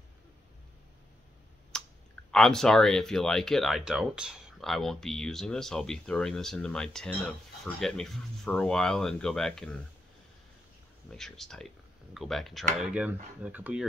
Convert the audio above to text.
I'm sorry if you like it. I don't. I won't be using this. I'll be throwing this into my tin of Forget Me for a while and go back and make sure it's tight. And go back and try it again in a couple years.